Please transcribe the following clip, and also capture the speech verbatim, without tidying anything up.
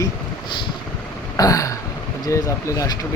म्हणजेच आपले राष्ट्रपिता.